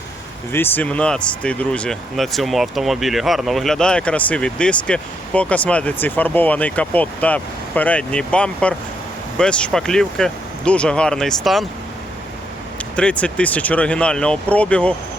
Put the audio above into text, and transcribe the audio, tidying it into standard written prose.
18-й, друзі, на цьому автомобілі. Гарно виглядає, красиві диски. По косметиці фарбований капот та передній бампер. Без шпаклівки, дуже гарний стан. 30 тисяч оригінального пробігу.